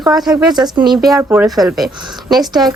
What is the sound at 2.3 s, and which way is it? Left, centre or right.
Speech, centre.